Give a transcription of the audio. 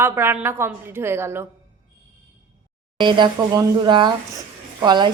সব রান্না কমপ্লিট হয়ে গেল। এই দেখো বন্ধুরা, কলাই।